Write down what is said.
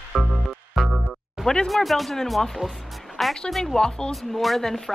What is more Belgian than waffles? I actually think waffles more than fries.